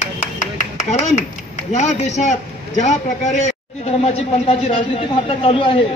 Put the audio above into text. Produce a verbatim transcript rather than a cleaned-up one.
कारण या देशात ज्या प्रकारे धर्माची, पंथाची राजनीती भारतात चालू आहे.